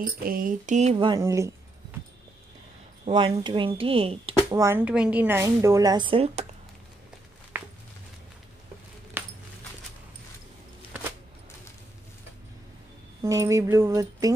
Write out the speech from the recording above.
80 only. 128, 129 Dola silk. Navy blue with pink.